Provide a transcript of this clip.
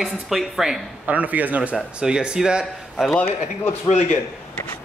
License plate frame. I don't know if you guys noticed that. So you guys see that? I love it. I think it looks really good.